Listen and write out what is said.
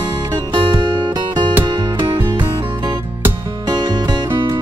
(no speech)